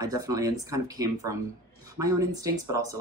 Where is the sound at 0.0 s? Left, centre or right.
Centre.